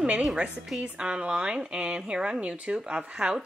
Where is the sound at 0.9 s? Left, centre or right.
Centre.